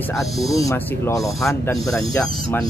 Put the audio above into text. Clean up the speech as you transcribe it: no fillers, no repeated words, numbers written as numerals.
Saat burung masih lolohan dan beranjak